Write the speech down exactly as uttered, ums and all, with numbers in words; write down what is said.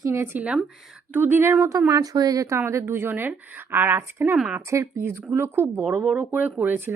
কিনেছিলাম, দুদিনের মতো মাছ হয়ে যেত আমাদের দুজনের। আর আজকে না মাছের পিসগুলো খুব বড় বড় করে করেছিলাম।